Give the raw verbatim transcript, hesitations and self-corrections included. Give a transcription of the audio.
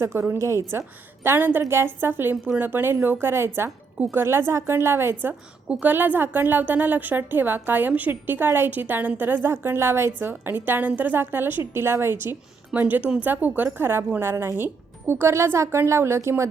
करून घ्यायचं. त्यानंतर गॅसचा फ्लेम पूर्णपणे लो करायचा. कुकरला झाकण लावायचं. कुकरला झाकण लावताना लक्षात ठेवा, कायम शिट्टी काढायची, त्यानंतरच झाकण लावायचं आणि त्यानंतर झाकणाला शिट्टी लावायची, म्हणजे तुमचा कुकर खराब होणार नाही. कुकरला झाकण लावलं की.